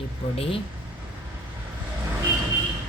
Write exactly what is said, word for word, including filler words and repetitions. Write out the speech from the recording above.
പൊടി.